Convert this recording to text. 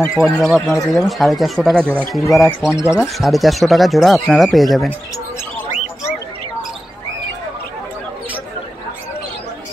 Von Java আপনারা পেয়ে যাবেন 450 টাকা জোড়া। সিলভার আর ফন জাভা 450 টাকা জোড়া আপনারা পেয়ে যাবেন।